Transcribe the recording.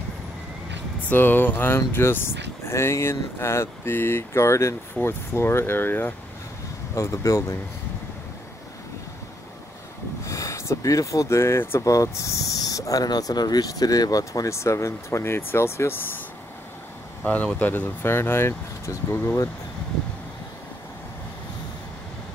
So I'm just hanging at the garden fourth floor area of the building. It's a beautiful day. It's about, I don't know, it's gonna reach today about 27, 28 Celsius. I don't know what that is in Fahrenheit. Just Google it.